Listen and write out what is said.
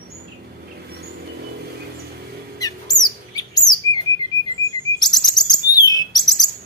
(no speech)